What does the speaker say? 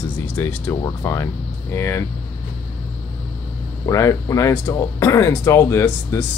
These days still work fine. And when I installed this